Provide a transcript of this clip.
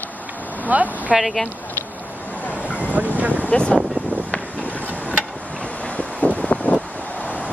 What? Try it again. What do you think? This one.